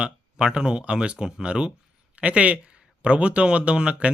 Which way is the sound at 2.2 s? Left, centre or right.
Right.